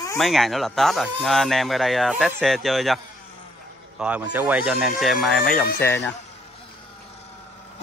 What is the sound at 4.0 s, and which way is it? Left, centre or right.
Speech, centre.